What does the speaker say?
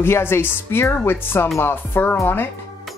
He has a spear with some fur on it.